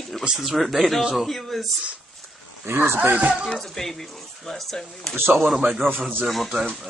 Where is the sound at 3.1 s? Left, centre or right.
Right.